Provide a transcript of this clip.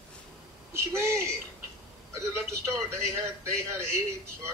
What you mean? I just left the store. They ain't had an egg, so I